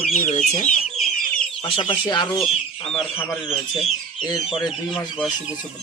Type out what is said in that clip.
মুরগি রয়েছে, পাশাপাশি আরও আমার খামারে রয়েছে। এরপরে 2 মাস বয়সী কিছু।